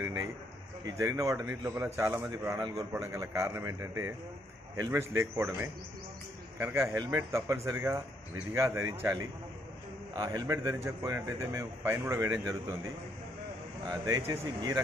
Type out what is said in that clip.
జరిగినాయి. ఈ జరిగిన వాటన్నిటి లోపల చాలామంది ప్రాణాలు కోల్పోవడం గల కారణం ఏంటంటే హెల్మెట్స్ లేకపోవడమే. కనుక హెల్మెట్ తప్పనిసరిగా విధిగా ధరించాలి. ఆ హెల్మెట్ ధరించకపోయినట్టయితే మేము ఫైన్ కూడా వేయడం జరుగుతుంది. దయచేసి మీ